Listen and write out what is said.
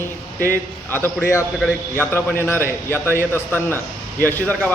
ते आता पुढे आपल्याकडे यात्रा पण येणार आहे. यात्रा येत असताना ही अशी जर का.